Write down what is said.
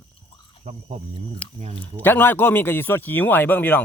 สังคมนี่มันแม่น จักหน้อยก็มีก็สิสวดขี้หัวให้เบิ่งพี่น้อง